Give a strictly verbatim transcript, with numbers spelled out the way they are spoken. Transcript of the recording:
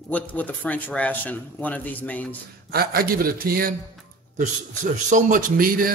With, with the French ration, one of these mains? I, I give it a ten. There's, there's so much meat in.